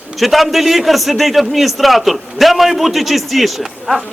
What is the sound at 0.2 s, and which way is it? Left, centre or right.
A man's voice, centre.